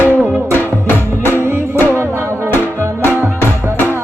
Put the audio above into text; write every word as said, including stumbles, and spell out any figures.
દિલ્હી બોલાવો તના. આગ્રા.